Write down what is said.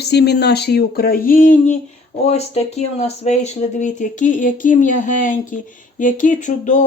Всім і нашій Україні. Ось такі у нас вийшли, дивіться, які м'ягенькі, які чудові.